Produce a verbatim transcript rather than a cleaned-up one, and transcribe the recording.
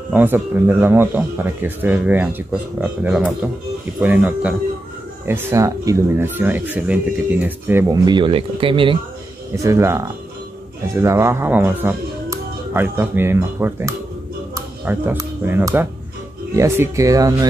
Vamos a prender la moto para que ustedes vean, chicos. Voy a prender la moto y pueden notar esa iluminación excelente que tiene este bombillo L E D. Ok, miren, esa es la, esa es la baja. Vamos a altas, miren, más fuerte, altas, pueden notar. Y así queda nuestro.